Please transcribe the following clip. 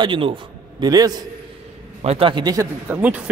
De novo, beleza? Mas tá aqui, deixa, tá muito feio.